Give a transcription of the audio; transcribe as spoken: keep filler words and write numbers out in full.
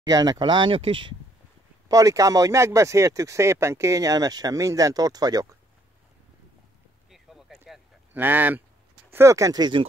Gelnek a lányok is. Palikám, ahogy megbeszéltük, szépen, kényelmesen mindent, ott vagyok. Nem. Fölkentrézünk.